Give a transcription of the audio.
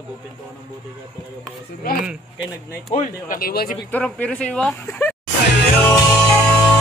Open to ng buti ka talaga bukas. Kaya nag-night. Uy, nakiwan si Victor ang piro sa iyo.